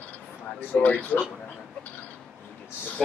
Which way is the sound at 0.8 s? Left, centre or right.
Left.